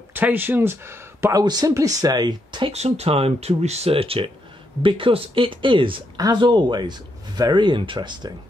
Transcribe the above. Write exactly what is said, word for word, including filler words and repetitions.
Adaptations, but I would simply say take some time to research it, because it is, as always, very interesting.